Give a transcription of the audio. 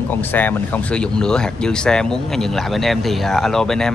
Con xe mình không sử dụng nữa hoặc dư xe muốn nhượng lại bên em thì alo bên em.